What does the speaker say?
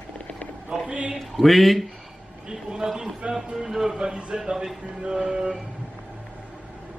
Jean-Pierre? Oui. Dis pour Nadine, fais un peu une valisette avec une.